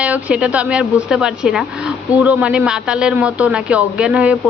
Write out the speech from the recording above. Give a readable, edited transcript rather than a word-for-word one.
যাই হোক, সেটা তো আমি আর বুঝতে পারছি না, পুরো মানে মাতালের মতো নাকি অজ্ঞান হয়ে।